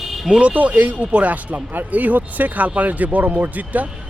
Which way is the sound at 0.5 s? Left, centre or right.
Right.